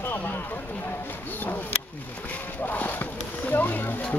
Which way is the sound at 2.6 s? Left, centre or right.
Left.